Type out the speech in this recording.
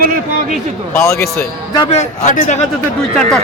পাওয়া গেছে তো। পাওয়া গেছে। যাবে হাটে, দেখা যাচ্ছে 2, 4, 10।